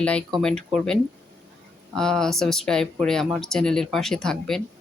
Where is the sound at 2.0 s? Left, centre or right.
Centre.